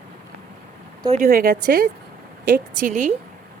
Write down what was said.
তৈরি হয়ে গেছে এগ চিলি।